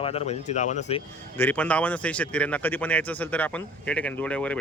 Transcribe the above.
बाजारमध्ये दावा नसते, घरी पण दावा नसते. शेतकऱ्यांना कधी पण यायचं असेल तर आपण या ठिकाणी जोड्या वगैरे.